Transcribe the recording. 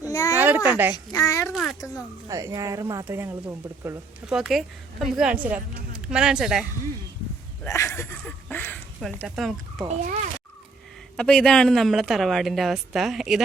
നാളെ എടുക്കണ്ടേ? ഞായർ മാത്രം നോമ്പ്. അതെ, ഞായർ മാത്രമേ ഞങ്ങൾ നോമ്പെടുക്കുള്ളൂ. അപ്പോൾ ഓക്കെ, നമുക്ക് കാണിച്ചു തരാം. ഉമ്മ കാണിച്ചേട്ടെ. അപ്പോൾ നമുക്ക് പോവാം. അപ്പോൾ ഇതാണ് നമ്മളെ തറവാടിന്റെ അവസ്ഥ.